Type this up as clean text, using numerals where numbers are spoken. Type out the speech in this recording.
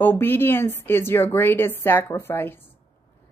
Obedience is your greatest sacrifice.